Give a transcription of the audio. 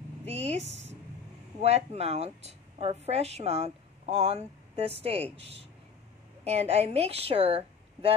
This wet mount or fresh mount on the stage. And I make sure that